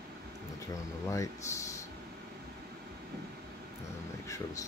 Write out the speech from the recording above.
I'm gonna turn on the lights and make sure the